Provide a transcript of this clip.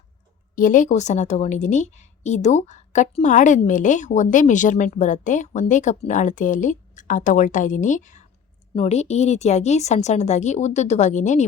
ಎಲೆಕೋಸನ್ನು ತೊಗೊಂಡಿದ್ದೀನಿ. ಇದು ಕಟ್ ಮಾಡಿದ ಮೇಲೆ ಒಂದೇ ಮೆಷರ್ಮೆಂಟ್ ಬರುತ್ತೆ, ಒಂದೇ ಕಪ್ ಅಳತೆಯಲ್ಲಿ ತಗೊಳ್ತಾ ಇದ್ದೀನಿ. ನೋಡಿ, ಈ ರೀತಿಯಾಗಿ ಸಣ್ಣ ಸಣ್ಣದಾಗಿ ಉದ್ದುದ್ದವಾಗಿಯೇ ನೀವು.